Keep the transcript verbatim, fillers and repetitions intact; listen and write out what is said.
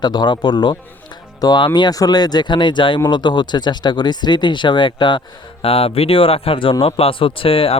ধরা পড়লো। তো আমি আসলে যেখানেই যাই মূলত হচ্ছে চেষ্টা করি স্মৃতি হিসাবে একটা ভিডিও রাখার জন্য, প্লাস হচ্ছে।